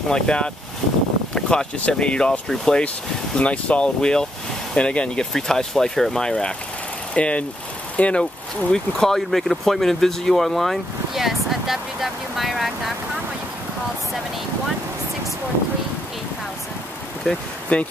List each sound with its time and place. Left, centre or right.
0.1 s speech: centre
17.7 s speech: centre